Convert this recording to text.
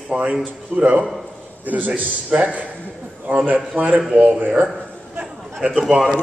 Find Pluto. It is a speck on that planet wall there at the bottom.